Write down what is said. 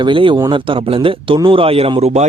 விலை ஓனர் தரப்புலேருந்து 90,000 ரூபாய்.